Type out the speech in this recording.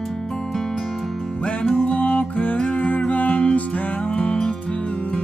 When a walker runs down through.